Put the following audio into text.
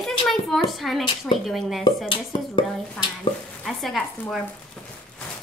This is my first time actually doing this, so this is really fun. I still got some more.